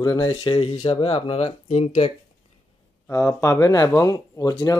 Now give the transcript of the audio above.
ঘুরে নেয়, সেই হিসাবে আপনারা ইনটেক পাবেন এবং অরিজিনাল।